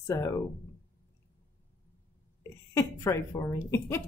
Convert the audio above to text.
So pray for me.